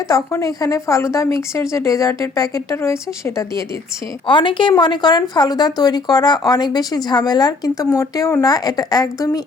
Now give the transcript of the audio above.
তখন এখানে ফালুদা মিক্সের যে ডেজার্টের প্যাকেটটা রয়েছে সেটা দিয়ে দিচ্ছি। অনেকেই মনে করেন ফালুদা তৈরি করা অনেক বেশি ঝামেলার, কিন্তু মোটেও না, এটা একদমই।